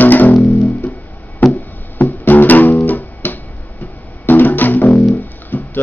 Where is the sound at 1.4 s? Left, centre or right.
Left.